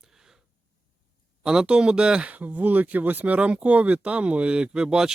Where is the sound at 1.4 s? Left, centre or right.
Centre.